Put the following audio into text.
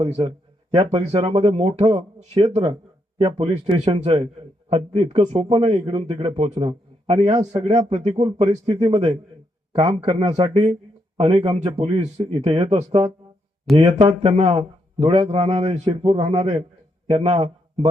परिसर, या परिसरामध्ये मोठं क्षेत्र या पोलीस स्टेशनचं आहे. इतकं सोपं नाही इकडून तिकडे पोहोचणं. आणि या सगळ्या प्रतिकूल परिस्थितीमध्ये काम करण्यासाठी अनेक आमचे पोलीस इथे येत असतात. जे येतात त्यांना धुळ्यात राहणारे, शिरपूर राहणारे यांना.